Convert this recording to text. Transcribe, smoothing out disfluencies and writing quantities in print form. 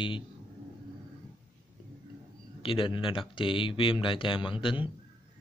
Chỉ định là đặc trị viêm đại tràng mãn tính.